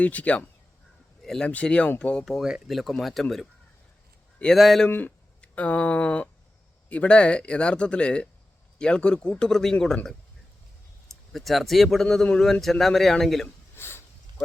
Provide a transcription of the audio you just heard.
പ്രതീക്ഷിക്കാം, എല്ലാം ശരിയാവും, പോകെ പോകെ ഇതിലൊക്കെ മാറ്റം വരും. ഏതായാലും ഇവിടെ യഥാർത്ഥത്തിൽ ഇയാൾക്കൊരു കൂട്ടുപ്രതിയും കൂടെ ഉണ്ട്. ചർച്ച ചെയ്യപ്പെടുന്നത് മുഴുവൻ ചെന്താമരയാണെങ്കിലും.